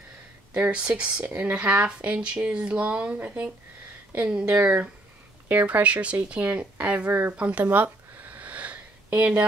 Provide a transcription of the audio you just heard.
They're 6.5 inches long, I think, and they're air pressure, so you can't ever pump them up. And